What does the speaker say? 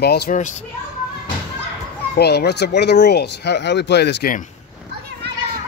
Balls first? Well, what are the rules? How do we play this game?